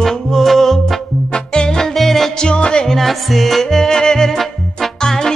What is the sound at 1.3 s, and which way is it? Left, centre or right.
Music, left.